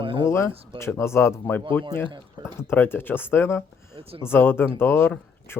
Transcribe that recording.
Минуле чи "Назад в майбутнє", третя частина за 1 долар.